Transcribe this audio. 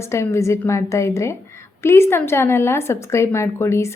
First time visit ಮಾಡ್ತಾ ಇದ್ದರೆ please ನಮ್ಮ ಚಾನಲ್ನ ಸಬ್ಸ್ಕ್ರೈಬ್ ಮಾಡ್ಕೊಳ್ಳಿ.